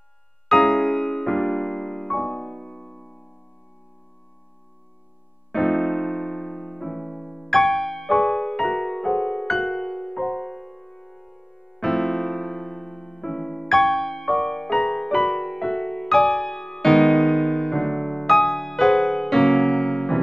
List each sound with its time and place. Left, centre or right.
0.5 s music: centre
5.5 s electric piano: centre